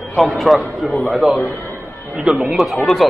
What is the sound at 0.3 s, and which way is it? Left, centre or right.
Speech, centre.